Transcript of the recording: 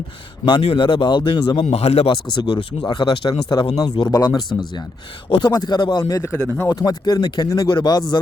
Manuel araba aldığınız zaman mahalle baskısı görürsünüz. Arkadaşlarınız tarafından zorbalanırsınız yani. Otomatik araba almaya dikkat edin. Ha, otomatiklerin de kendine göre bazı zarar